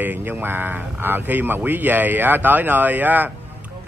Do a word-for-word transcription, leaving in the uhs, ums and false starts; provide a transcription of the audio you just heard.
Nhưng mà à, khi mà Quý về á, tới nơi á.